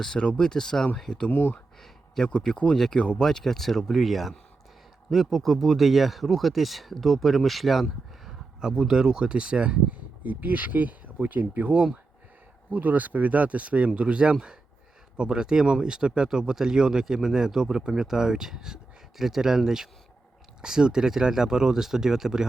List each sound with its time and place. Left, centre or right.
0.0 s speech: centre
1.3 s speech: left
1.8 s a sound: centre
2.4 s speech: centre
3.0 s speech: left
3.2 s speech: centre
10.2 s speech: right; by 22.4 s centre